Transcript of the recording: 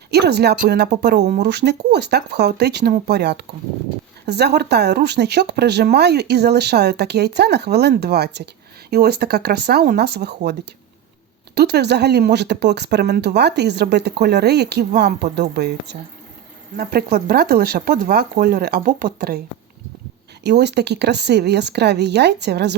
І розляпую на паперовому рушнику ось так в хаотичному порядку. Загортаю рушничок, прижимаю і залишаю так яйце на хвилин 20. І ось така краса у нас виходить. Тут ви взагалі можете поекспериментувати і зробити кольори, які вам подобаються. Наприклад, брати лише по два кольори або по три. І ось такі красиві яскраві яйця в